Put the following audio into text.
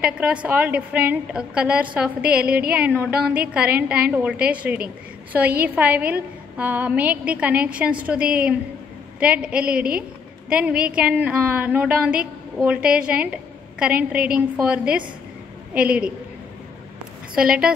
Across all different colors of the LED and note down the current and voltage reading. So if I will make the connections to the red LED, then we can note down the voltage and current reading for this LED. So let us